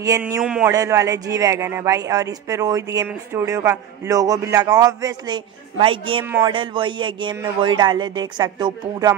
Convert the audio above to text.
ये new model वाले G wagon है भाई, और इस पे रोहित गेमिंग स्टूडियो का लोगो भी लगा। ऑब्वियसली भाई गेम मॉडल वही है, गेम में वही डाले, देख सकते हो पूरा।